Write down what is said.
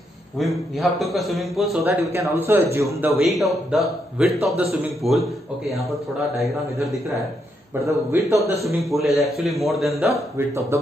We have took a swimming pool so that you can also assume the weight of the width of the swimming pool. Okay, यहाँ पर थोड़ा diagram इधर दिख रहा है, but the width of the swimming pool is actually more than the width of the